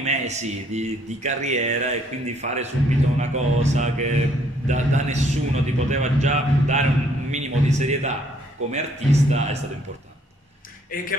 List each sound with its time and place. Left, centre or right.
0.0 s a man's voice: right